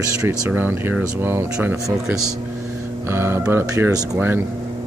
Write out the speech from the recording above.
Streets around here as well. I'm trying to focus. But up here is Gwen.